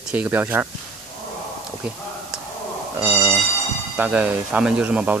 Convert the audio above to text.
贴一个标签儿。OK，大概阀门就这么包。